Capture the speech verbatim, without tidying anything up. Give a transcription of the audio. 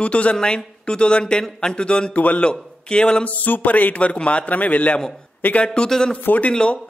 Two thousand nine, two thousand ten and two thousand ట్వెల్వ్లో కేవలం super eight వరకు మాత్రమే వెళ్ళాము. ఇక టూ థౌజండ్ ఫోర్టీన్లో.